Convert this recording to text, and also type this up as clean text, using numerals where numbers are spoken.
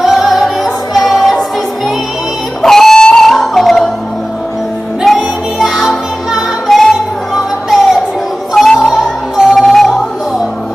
Run as fast as me, poor boy. Maybe I'll meet my maker on a bedroom floor. Oh, Lord.